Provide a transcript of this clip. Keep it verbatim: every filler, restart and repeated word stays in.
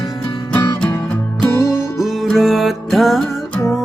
울었다고.